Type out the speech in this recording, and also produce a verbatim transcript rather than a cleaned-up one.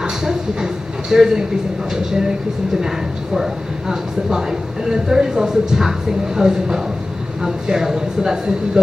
Access, because there is an increasing population and increasing demand for um, supply. And then the third is also taxing housing wealth um, fairly. And so that's looking both